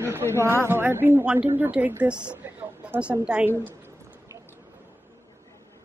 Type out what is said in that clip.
Wow, I've been wanting to take this for some time.